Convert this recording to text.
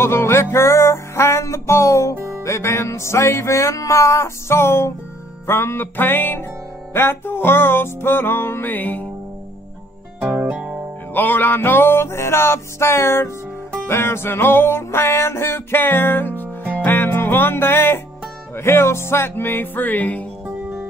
The liquor and the bowl, they've been saving my soul from the pain that the world's put on me. And Lord, I know that upstairs there's an old man who cares, and one day he'll set me free.